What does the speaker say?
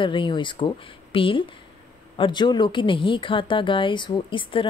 कर रही हूँ इसको पील। और जो लौकी नहीं खाता गाइस वो इस तरह।